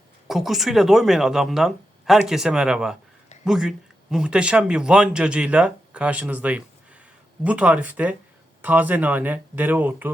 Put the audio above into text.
Kokusuyla doymayan adamdan herkese merhaba. Bugün muhteşem bir Van cacığıyla karşınızdayım. Bu tarifte taze nane, dereotu,